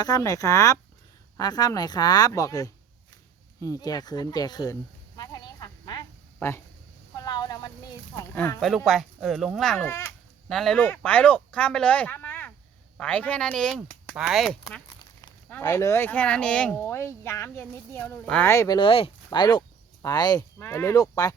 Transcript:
ข้ามหน่อยครับ พาข้ามหน่อยครับ บอกเลยนี่แกเขินแกเขิน มาทางนี้ค่ะ มา ไป คนเราเนี่ยมันมีสองทาง อ่ะไปลูกไป เออลงข้างล่างลูก นั่นเลยลูก ไปลูก ข้ามไปเลย ตามมา ไปแค่นั้นเอง ไป มา ไปเลยแค่นั้นเอง โอ้ยยามเย็นนิดเดียวเลย ไปไปเลย ไปลูก ไป ไปเลยลูกไป